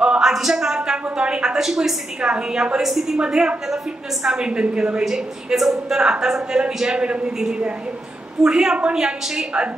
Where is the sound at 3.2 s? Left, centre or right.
Centre.